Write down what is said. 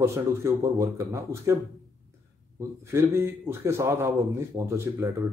उसके ऊपर वर्क करना। उसके फिर भी उसके साथ आप अपनी स्पॉन्सरशिप लेटर।